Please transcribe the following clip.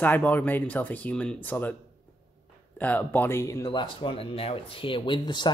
Cyborg made himself a human sort of body in the last one, and now it's here with the